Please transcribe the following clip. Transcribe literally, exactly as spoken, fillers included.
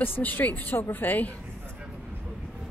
For some street photography.